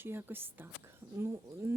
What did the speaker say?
Якось так. Ну,